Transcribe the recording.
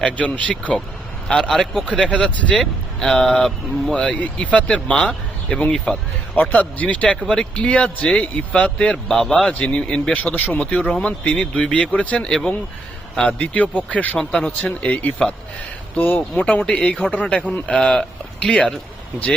একজন শিক্ষক। আর আরেক পক্ষে দেখা যাচ্ছে যে ইফাতের মা এবং ইফাত। অর্থাৎ জিনিসটা একেবারে ক্লিয়ার যে ইফাতের বাবা যিনি এনবিআর সদস্য মতিউর রহমান, তিনি দুই বিয়ে করেছেন এবং দ্বিতীয় পক্ষের সন্তান হচ্ছেন এই ইফাত। তো মোটামুটি এই ঘটনাটা এখন ক্লিয়ার যে।